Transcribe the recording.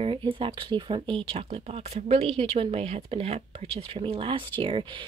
Is actually from a chocolate box, a really huge one my husband had purchased for me last year.